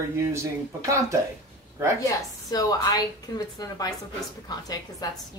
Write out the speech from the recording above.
Using picante, correct? Yes, so I convinced them to buy some Pace Picante because that's